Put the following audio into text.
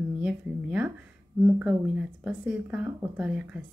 100%، بمكونات بسيطة وطريقة.